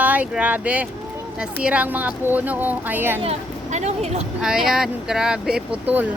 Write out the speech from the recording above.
Ay, grabe. Nasira ang mga puno, oh. Ayan. Anong hilo? Ayan, grabe, putol.